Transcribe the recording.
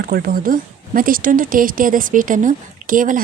ಮಾಡ್ಕೊಳ್ಬಹುದು. ಮತ್ತು ಇಷ್ಟೊಂದು ಟೇಸ್ಟಿಯಾದ ಸ್ವೀಟನ್ನು ಕೇವಲ.